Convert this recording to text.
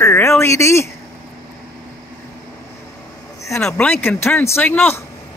LED and a blinking turn signal.